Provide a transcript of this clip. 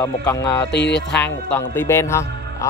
Một cần ti than, một cần ti ben ha.